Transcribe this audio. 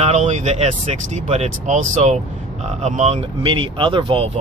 Not only the S60, but it's also among many other Volvo.